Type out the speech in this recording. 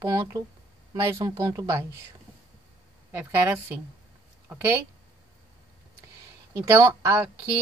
Ponto mais um ponto baixo. Vai ficar assim, ok? Então, aqui.